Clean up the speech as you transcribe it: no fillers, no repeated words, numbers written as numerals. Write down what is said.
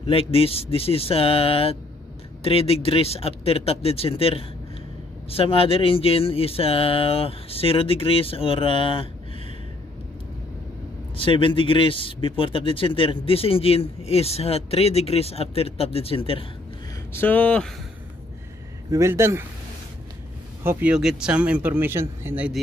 Like this. This is 3 degrees after top dead center. Some other engine is 0 degrees or 7 degrees before top dead center. This engine is 3 degrees after top dead center. So we will done. Hope you get some information and idea.